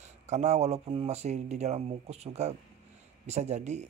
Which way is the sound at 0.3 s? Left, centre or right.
Right.